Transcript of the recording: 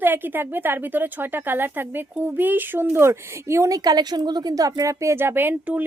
একই থাকবে, তার ভিতরে 6টা কালার থাকবে। খুবই সুন্দর ইউনিক কালেকশনগুলো কিন্তু আপনারা পেয়ে যাবেন।